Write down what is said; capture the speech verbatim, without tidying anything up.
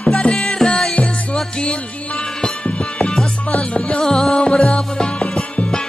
رئیس وکیل از پالویم رفت.